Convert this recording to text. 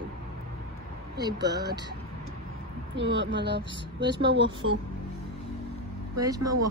Hey, bird. You want my loves? Where's my waffle? Where's my waffle?